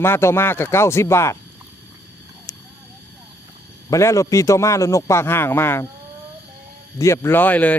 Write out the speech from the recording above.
มาต่อมาก็ 90 บาท บัดแล้วรถปีต่อมา รถนกปากห่างมา เรียบร้อยเลย